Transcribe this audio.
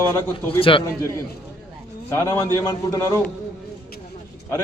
వాళ్ళకు తొవ్వి పెట్టడం జరిగింది. చాలా మంది ఏమనుకుంటున్నారు? అరే.